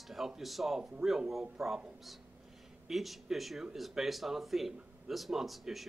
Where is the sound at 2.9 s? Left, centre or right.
Centre.